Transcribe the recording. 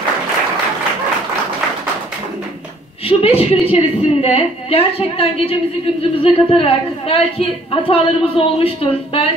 Şu 5 gün içerisinde gerçekten gecemizi gündüzümüze katarak belki hatalarımız olmuştur. Belki